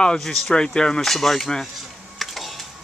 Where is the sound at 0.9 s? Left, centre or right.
Centre.